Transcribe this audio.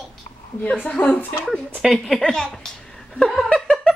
Yes, I'll take it. Take it.